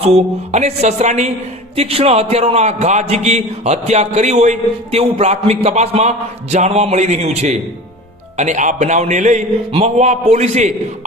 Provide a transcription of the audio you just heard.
અને સસરાની તીક્ષ્ણ હથિયારોના ઘા ઝીકી હત્યા કરી હોય તેવું પ્રાથમિક તપાસમાં જાણવા મળી રહ્યું છે. અને આ બનાવને લઈ મહુવા પોલીસે